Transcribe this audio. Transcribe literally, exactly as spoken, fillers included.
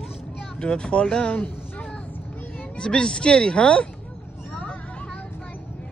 Do not fall down. It's a bit scary, huh?